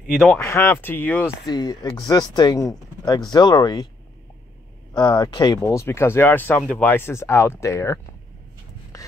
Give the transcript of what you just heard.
You don't have to use the existing auxiliary cables because there are some devices out there.